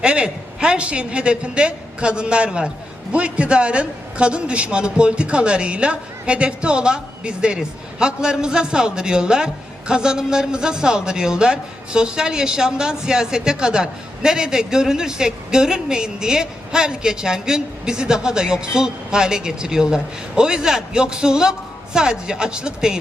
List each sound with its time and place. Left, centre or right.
0.0 s a woman's voice: right